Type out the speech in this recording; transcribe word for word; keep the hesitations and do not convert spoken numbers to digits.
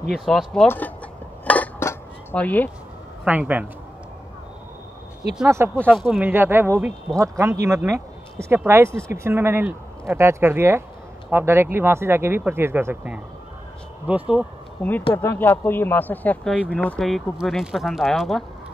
ये sauce pot और ये फ्राइंग पैन। इतना सब कुछ आपको मिल जाता है, वो भी बहुत कम कीमत में। इसके प्राइस डिस्क्रिप्शन में मैंने अटैच कर दिया है, आप डायरेक्टली वहाँ से जाके भी परचेज़ कर सकते हैं। दोस्तों उम्मीद करता हूँ कि आपको ये मास्टर शेफ़ का, ये विनोद का ये कुकवेयर रेंज पसंद आया होगा।